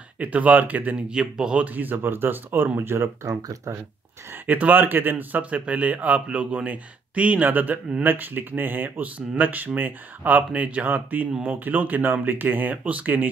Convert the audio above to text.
इतवार के दिन ये बहुत ही ज़बरदस्त और मुजर्रब काम करता है। इतवार के दिन सबसे पहले आप लोगों ने 3 अदद नक्श लिखने हैं। उस नक्श में आपने जहां 3 मौकिलों के नाम लिखे हैं उसके नीचे।